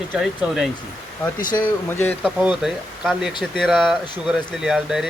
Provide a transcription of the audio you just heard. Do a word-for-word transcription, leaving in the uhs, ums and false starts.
चाळीस चौऱ्याऐंशी. अतिशय म्हणजे तफावत आहे. काल एकशे तेरा शुगर असलेली, आज डायरेक्ट.